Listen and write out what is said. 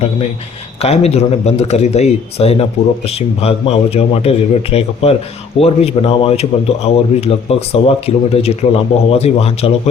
ફાટકને કાયમી ધોરણે બંધ કરી દઈ શહેરના પૂર્વ પશ્ચિમ ભાગમાં અવરજવર માટે રેલવે ટ્રેક પર ઓવરબ્રિજ બનાવવામાં આવ્યો છે. પરંતુ આ ઓવરબ્રિજ લગભગ 1.25 કિલોમીટર જેટલો લાંબો હોવાથી વાહન ચાલકોએ